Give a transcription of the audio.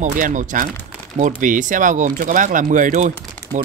Màu đen, màu trắng. Một vỉ sẽ bao gồm cho các bác là 10 đôi. Một.